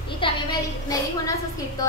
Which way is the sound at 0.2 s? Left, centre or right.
Centre.